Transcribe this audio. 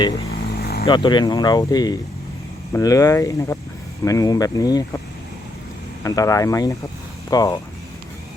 ยอดทุเรียนของเราที่ มันเลื้อยนะครับ เหมือนงูแบบนี้นะครับ อันตรายไหมนะครับ ก็